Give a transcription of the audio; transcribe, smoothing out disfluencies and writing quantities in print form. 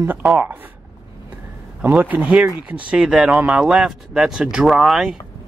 Off. I'm looking here, you can see that on my left, that's a dry.